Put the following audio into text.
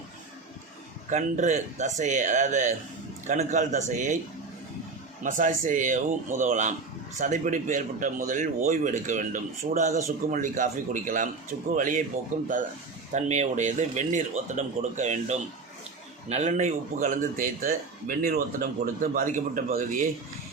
கன்று தசையை, அதாவது கணுக்கால் தசையை மசாஜ் செய்யவும் உதவலாம். சதைப்பிடிப்பு ஏற்பட்ட முதலில் ஓய்வு எடுக்க வேண்டும். சூடாக சுக்குமல்லி காஃபி குடிக்கலாம். சுக்கு வலியை போக்கும் தன்மையை உடையது. வெந்நீர் ஒத்தடம் கொடுக்க வேண்டும். நல்லெண்ணெய் உப்பு கலந்து தேய்த்து வெந்நீர் ஒத்தடம் கொடுத்து பாதிக்கப்பட்ட பகுதியை.